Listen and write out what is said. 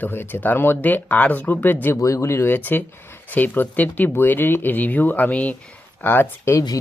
হয়েছে। তার মধ্যে আর্টস গ্রুপের যে বইগুলি রয়েছে সেই প্রত্যেকটি বইয়েরই রিভিউ আমি আজ এই।